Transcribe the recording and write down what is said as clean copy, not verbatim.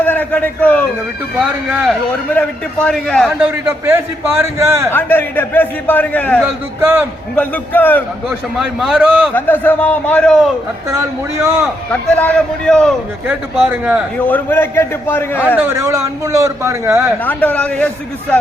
சமாதானம் கிடைக்கும். நீங்க விட்டு பாருங்க. நீங்க ஒரு முறை விட்டு பாருங்க. ஆண்டவர்கிட்ட பேசி பாருங்க. ஆண்டவர்கிட்ட பேசி பாருங்க. உங்கள் துக்கம் உங்கள் துக்கம் சந்தோஷமாய் மாறும். சந்தோஷமா மாறும். கர்த்தரால் முடியும். கர்த்தரால முடியும். நீங்க கேட்டு பாருங்க. நீங்க ஒரு முறை கேட்டு பாருங்க. ஆண்டவர் எவ்வளவு அன்புள்ளவர் பாருங்க. ஆண்டவராக இயேசு கிறிஸ்து.